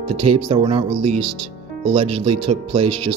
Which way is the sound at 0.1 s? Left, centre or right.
Centre.